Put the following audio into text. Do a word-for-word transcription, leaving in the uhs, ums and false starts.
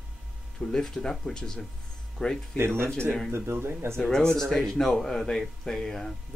To lift it up, which is a great feat They of engineering. lifted the building as it The railroad station. existed already? No, uh, they they uh,